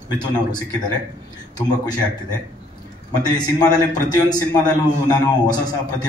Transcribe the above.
ಮಿಥುನ್ ಅವರು ಸಿಕ್ಕಿದ್ದಾರೆ, ತುಂಬ ಖುಷಿ ಆಗ್ತಿದೆ. ಮತ್ತು ಈ ಸಿನಿಮಾದಲ್ಲಿ ಪ್ರತಿಯೊಂದು ಸಿನಿಮಾದಲ್ಲೂ ನಾನು ಹೊಸ ಹೊಸ ಪ್ರತಿ.